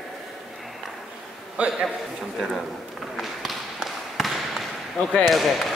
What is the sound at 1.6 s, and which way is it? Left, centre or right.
Speech, right.